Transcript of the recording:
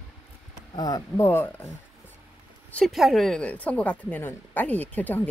뭐 실패할 선거 같으면은 빨리 결정한 게.